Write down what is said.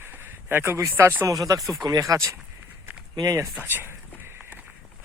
Jak kogoś stać, to można taksówką jechać. Mnie nie stać.